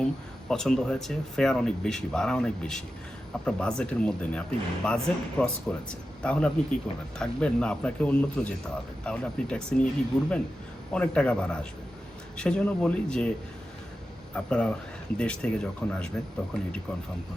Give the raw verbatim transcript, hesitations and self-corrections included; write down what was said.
পছন্দ হয়েছে, ফেয়ার অনেক বেশি, ভাড়া অনেক বেশি, আপনার বাজেটের মধ্যে নেই, আপনি বাজেট ক্রস করেছে, তাহলে আপনি কি করবেন? থাকবেন না আপনাকে অন্যত্র যেতে হবে? তাহলে আপনি ট্যাক্সি নিয়ে কি ঘুরবেন? অনেক টাকা ভাড়া আসবে। সেজন্য বলি যে আপনারা দেশ থেকে যখন আসবেন তখন এটি কনফার্ম।